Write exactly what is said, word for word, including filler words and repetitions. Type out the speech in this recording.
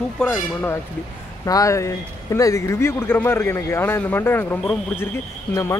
சூப்பராக இருக்குது மண்டபம். ஆக்சுவலி நான் என்ன இதுக்கு ரிவ்யூ கொடுக்குற மாதிரி இருக்குது எனக்கு. ஆனால் இந்த மண்டபம் எனக்கு ரொம்ப ரொம்ப பிடிச்சிருக்கு. இந்த மண்டபம்.